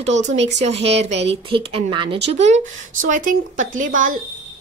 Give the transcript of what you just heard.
It also makes your hair very thick and manageable. So I think patle baal.